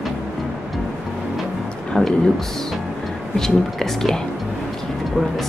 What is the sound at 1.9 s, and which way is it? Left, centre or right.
Speech, centre.